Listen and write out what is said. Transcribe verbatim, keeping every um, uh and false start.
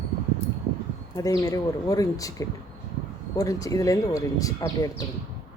அதேமாரி ஒரு ஒரு இன்ச்சுக்கு ஒரு இன்ச்சு, இதுலேருந்து ஒரு இன்ச்சு அப்படி எடுத்துக்கணும்.